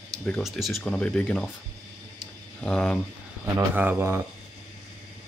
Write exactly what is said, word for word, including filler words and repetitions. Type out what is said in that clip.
because this is gonna be big enough. Um, and I have a